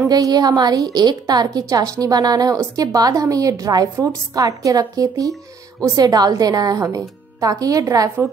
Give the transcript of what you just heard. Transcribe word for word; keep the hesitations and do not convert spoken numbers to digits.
गई है हमारी एक तार की चाशनी बनाना है। उसके बाद हमें ये ड्राई फ्रूट्स काट के रखी थी उसे डाल देना है हमें, ताकि ये ड्राई फ्रूट।